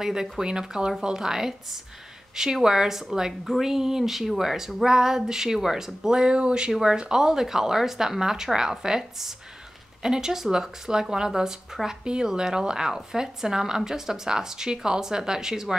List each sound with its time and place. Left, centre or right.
0.0 s a woman's voice: centre